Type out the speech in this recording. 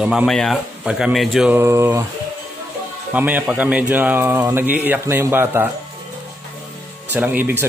So mamaya, pagka medyo nag-iiyak na yung bata, isa lang ibig sabihin.